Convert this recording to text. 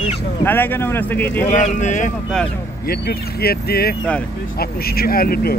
Əlaqə nömrəsi də qeyd edeyim. 050 Bəli. 747 Bəli. 62 54.